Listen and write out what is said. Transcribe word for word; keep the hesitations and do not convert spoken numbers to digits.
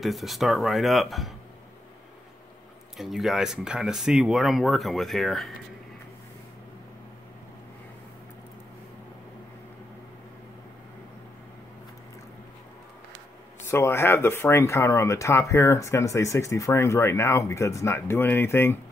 This to start right up, and you guys can kind of see what I'm working with here. So I have the frame counter on the top here. It's gonna say sixty frames right now because it's not doing anything.